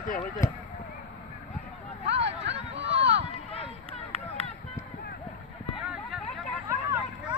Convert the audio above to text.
There, right there. Colin, to the ball!